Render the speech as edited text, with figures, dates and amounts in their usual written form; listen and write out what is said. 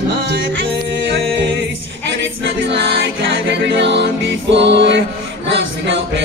My place, and it's nothing like I've ever known before. Love's an open.